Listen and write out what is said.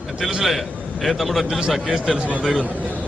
తెలుసులే, ఏ తమ్ముడు తెలుసా? కేసు తెలుసు, మన దగ్గర ఉంది.